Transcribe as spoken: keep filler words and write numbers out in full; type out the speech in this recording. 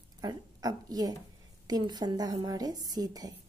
और अब ये तीन फंदा हमारे सीधे।